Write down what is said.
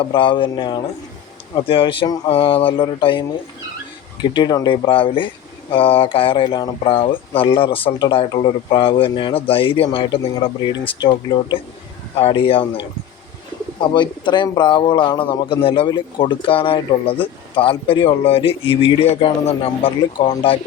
പ്രാവ് തന്നെയാണ്. അത്യാവശ്യം നല്ലൊരു ടൈം കിട്ടിയിട്ടുണ്ട് ഈ പ്രാവിൽ. കയറയിലാണ് പ്രാവ്. നല്ല റിസൾട്ടഡ് ആയിട്ടുള്ളൊരു പ്രാവ് തന്നെയാണ്. ധൈര്യമായിട്ട് നിങ്ങളുടെ ബ്രീഡിങ് സ്റ്റോക്കിലോട്ട് ആഡ് ചെയ്യാവുന്നതാണ്. അപ്പോൾ ഇത്രയും പ്രാവുകളാണ് നമുക്ക് നിലവിൽ കൊടുക്കാനായിട്ടുള്ളത്. താല്പര്യമുള്ളവർ ഈ വീഡിയോ കാണുന്ന നമ്പറിൽ കോൺടാക്റ്റ്.